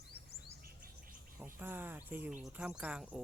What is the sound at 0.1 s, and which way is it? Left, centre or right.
Chirp, left.